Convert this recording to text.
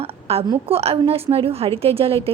ముక్కు అవినాష్ మరియు హరితేజలు అయితే.